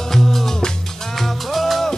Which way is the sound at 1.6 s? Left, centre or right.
Centre.